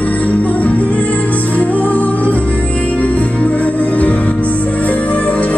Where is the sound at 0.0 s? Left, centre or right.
Left.